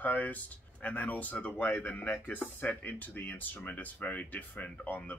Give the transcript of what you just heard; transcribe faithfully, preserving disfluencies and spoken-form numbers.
Post. And then also the way the neck is set into the instrument is very different on the